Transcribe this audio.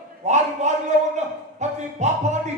వారిలో ఉన్న ప్రతి పాపాన్ని.